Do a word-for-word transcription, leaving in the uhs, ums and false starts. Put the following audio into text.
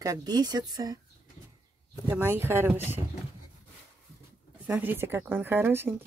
Как бесится. Да мои хорошие. Смотрите, какой он хорошенький.